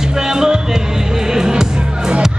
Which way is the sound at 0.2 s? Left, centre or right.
Centre.